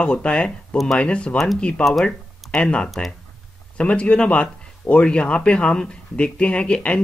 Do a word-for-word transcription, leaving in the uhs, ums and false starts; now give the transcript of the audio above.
होता है वो माइनस वन की पावर एन आता है। समझ गए ना बात। और यहाँ पे हम देखते हैं कि एन।